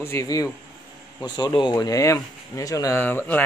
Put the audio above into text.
Review một số đồ của nhà em, nói chung là vẫn làm.